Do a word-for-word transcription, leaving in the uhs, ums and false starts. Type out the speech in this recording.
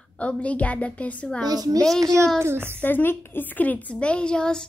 Obrigada, pessoal. Dois mil Beijos. inscritos. Dois mil inscritos. Beijos.